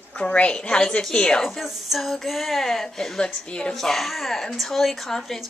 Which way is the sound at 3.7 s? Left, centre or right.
Centre.